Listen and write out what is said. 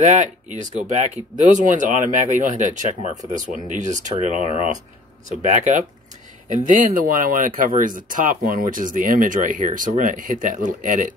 That, you just go back. Those ones automatically, you don't have to check mark for this one. You just turn it on or off. So back up. And then the one I want to cover is the top one, which is the image right here. So we're going to hit that little edit.